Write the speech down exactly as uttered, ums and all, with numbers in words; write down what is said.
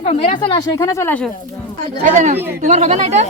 এরা চলে আসো, এখানে চলে আসো। এই যে নাও, তোমার হবে না এটা?